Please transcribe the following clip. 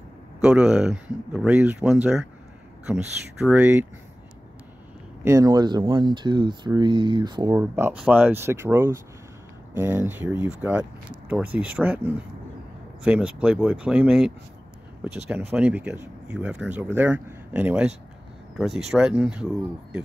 Go to the raised ones there. Come straight in, what is it, 1, 2, 3, 4, about 5, 6 rows. And here you've got Dorothy Stratten, famous Playboy Playmate, which is kind of funny because Hugh Hefner's over there. Anyways, Dorothy Stratten, who, if